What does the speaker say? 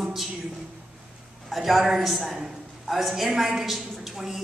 Two, a daughter and a son. I was in my addiction for 20